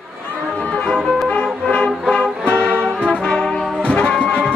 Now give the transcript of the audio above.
(no speech)